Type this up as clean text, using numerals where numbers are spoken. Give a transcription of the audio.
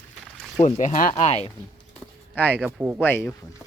พุ่นไปหาอ้ายพุ่น อ้ายก็ผูกไว้อยู่พุ่น